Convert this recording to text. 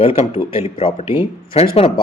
Welcome to Eli property. Friends, మన